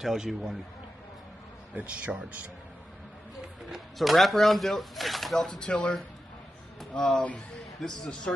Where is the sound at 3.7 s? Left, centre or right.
Centre.